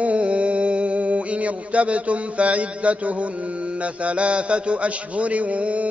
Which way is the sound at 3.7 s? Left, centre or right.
Right.